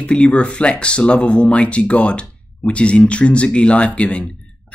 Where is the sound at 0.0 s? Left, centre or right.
Left.